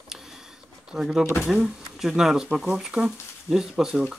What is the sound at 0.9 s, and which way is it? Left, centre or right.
Speech, centre.